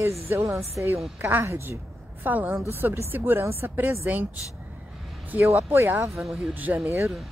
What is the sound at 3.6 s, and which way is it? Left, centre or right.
Speech, right.